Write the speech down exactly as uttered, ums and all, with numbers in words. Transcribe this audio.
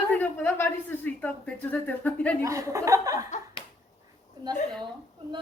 생각보다 많이 쓸 수 있다고. 배추세 대박이 아니고. 끝났어.